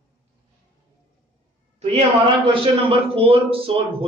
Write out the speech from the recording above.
तो ये हमारा question number 4 solve हो।